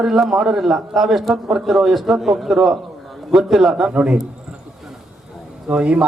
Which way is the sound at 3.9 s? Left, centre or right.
Right.